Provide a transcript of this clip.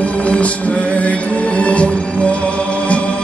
Say goodbye.